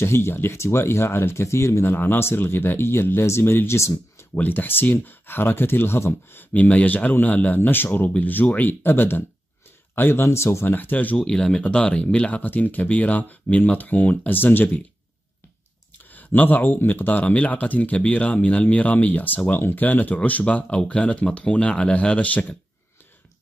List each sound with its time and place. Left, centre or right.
0.0 s speech: left
4.4 s speech: left
6.5 s speech: left
10.7 s speech: left
11.2 s speech: centre; by 14.8 s left
16.1 s speech: left